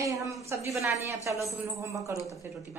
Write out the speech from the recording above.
हम सब्जी बनानी है, अब चलो तुम लोग होमवर्क करो तो फिर रोटी।